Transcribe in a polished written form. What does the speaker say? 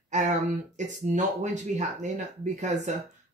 It's not going to be happening because